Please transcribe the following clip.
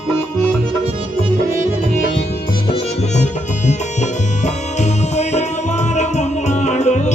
పోయిన వారమున్నాడు.